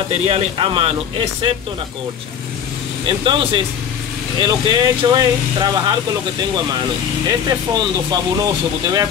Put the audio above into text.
Materiales a mano, excepto la colcha. Entonces, lo que he hecho es trabajar con lo que tengo a mano. Este fondo fabuloso que usted ve.